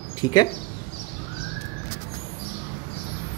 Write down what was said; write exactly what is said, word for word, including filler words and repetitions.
ठीक है।